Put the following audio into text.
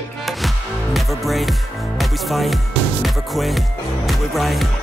Never break, always fight, never quit, do it right.